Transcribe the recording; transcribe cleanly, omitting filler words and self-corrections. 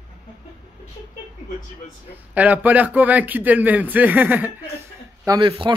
Motivation. Elle a pas l'air convaincue d'elle-même, tu sais. Non mais franchement.